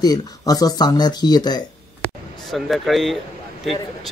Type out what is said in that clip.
असं सांगण्यातही येत आहे. संध्याकाळी ठीक.